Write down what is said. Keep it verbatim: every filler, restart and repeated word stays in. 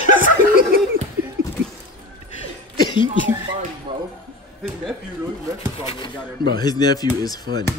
His nephew, though, his nephew probably got it. Bro, his nephew is funny.